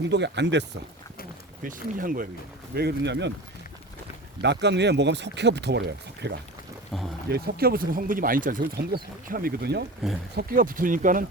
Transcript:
중독이 안 됐어. 그게 신기한 거예요. 그게. 왜 그러냐면 낚은 후에 뭐가 석회가 붙어버려요. 석회가. 예, 석회가 붙으면 성분이 많이 있잖아요. 저기 전부 다 석회암이거든요. 석회가 붙으니까는.